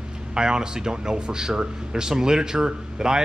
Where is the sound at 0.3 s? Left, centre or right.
Centre.